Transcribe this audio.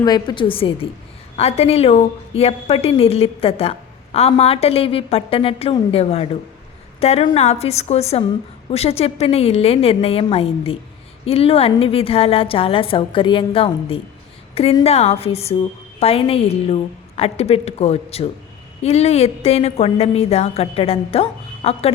వైపు చూసేది. అతనిలో ఎప్పటి నిర్లిప్తత, ఆ మాటలేవి పట్టనట్లు ఉండేవాడు. తరుణ్ ఆఫీస్ కోసం ఉష చెప్పిన ఇల్లే నిర్ణయం అయింది. ఇల్లు అన్ని విధాలా చాలా సౌకర్యంగా ఉంది. క్రింద ఆఫీసు, పైన ఇల్లు అట్టిపెట్టుకోవచ్చు. ఇల్లు ఎత్తైన కొండ మీద కట్టడంతో అక్కడ.